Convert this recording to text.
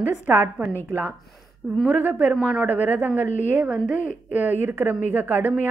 Start பண்ணிக்கலாம். முருகப்பெருமானோட விரதங்கள்லேயே வந்து இருக்கிற மிக கடுமையான.